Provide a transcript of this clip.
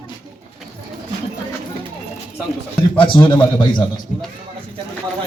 सांगतो सांगतो. तरी पाच सोन्या मागे बाई जात असतो.